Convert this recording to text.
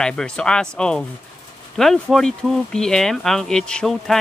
So as of 12:42 p.m. ang It's Showtime.